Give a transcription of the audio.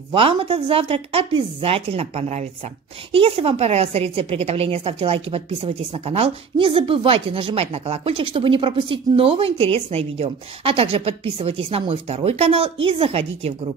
Вам этот завтрак обязательно понравится. И если вам понравился рецепт приготовления, ставьте лайки, подписывайтесь на канал. Не забывайте нажимать на колокольчик, чтобы не пропустить новое интересное видео. А также подписывайтесь на мой второй канал и заходите в группу.